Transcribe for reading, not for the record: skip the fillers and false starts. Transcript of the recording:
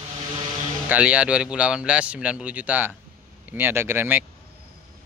Calya 2018 90 juta. Ini ada Grand Max.